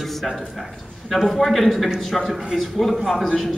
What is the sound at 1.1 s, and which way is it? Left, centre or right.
Speech, centre.